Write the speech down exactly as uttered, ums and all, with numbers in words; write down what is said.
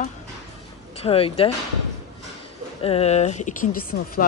Köyde e, ikinci sınıflar.